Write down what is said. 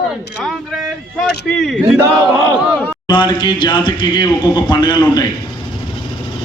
Congress party. కులానికి, జాతికి ఒక్కొక్క పండుగలు ఉంటాయి.